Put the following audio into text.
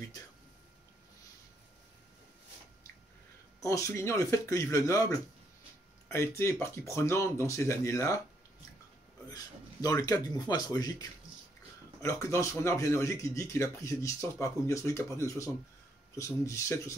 En soulignant le fait que Yves Lenoble a été partie prenante dans ces années-là, dans le cadre du mouvement astrologique, alors que dans son arbre généalogique, il dit qu'il a pris ses distances par rapport au milieu astrologique à partir de 77,